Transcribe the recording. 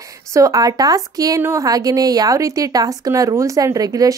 So ಆ task ಏನು, ಹಾಗೆಯೇ ಯಾವ ರೀತಿ ಟಾಸ್ಕ್ನ rules and regulation.